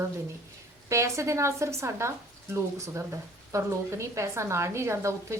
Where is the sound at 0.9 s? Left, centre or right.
Right.